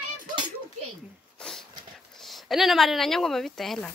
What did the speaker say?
Ene no mari na nyango mavitela.